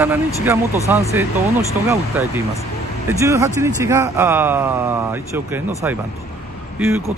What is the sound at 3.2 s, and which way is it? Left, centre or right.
Speech, centre.